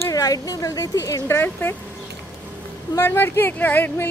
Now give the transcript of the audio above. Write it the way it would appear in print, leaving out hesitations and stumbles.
Ride नहीं मिल रही थी इन ड्राइव पे, मर मर के एक राइड मिली।